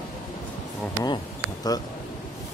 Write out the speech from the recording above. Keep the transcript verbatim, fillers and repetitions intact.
Угу, это.